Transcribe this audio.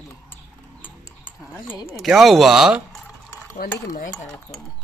क्या हुआ?